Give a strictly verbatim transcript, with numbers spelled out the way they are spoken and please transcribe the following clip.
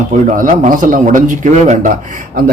போயிடும். அதெல்லாம் மனசெல்லாம் உடஞ்சிக்கவே வேண்டாம். அந்த.